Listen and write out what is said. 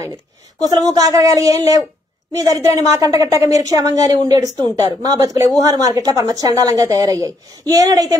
కుసలము కాకరకాయలు ఏం లేవు. మీ దరిద్రాన్ని మా కంటగట్టాక మీరు క్షేమంగానే ఉండేడుస్తూ ఉంటారు. మా బతుకులే ఊహాను మార్కెట్లో పరమ చండాలంగా తయారయ్యాయి. ఏనాడైతే